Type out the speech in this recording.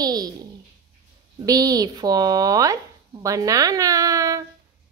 B for banana.